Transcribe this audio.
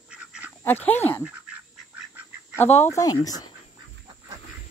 A can. Of all things.